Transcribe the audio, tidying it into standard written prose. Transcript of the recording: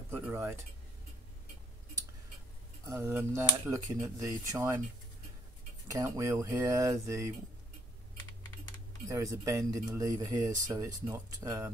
Put right. Other than that, looking at the chime count wheel here, there is a bend in the lever here, so it's not